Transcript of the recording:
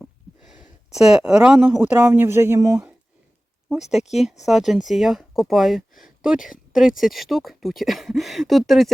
Це рано, у травні вже їмо. Ось такі саджанці я копаю. Тут 30 штук, тут 30.